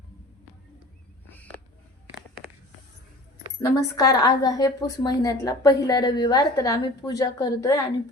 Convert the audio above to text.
नमस्कार, आज आहे पूस महिन्यातला पहिला रविवार, तर आम्ही पूजा करतोय आणि.